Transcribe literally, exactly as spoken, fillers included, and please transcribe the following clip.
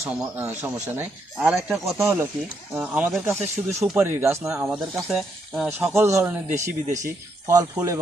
সমস্যা নেই। আর একটা কথা হলো কি, আমাদের কাছে শুধু সুপারির গাছ নয়, আমাদের কাছে সকল ধরনের দেশি বিদেশি ফল ফুল এবং।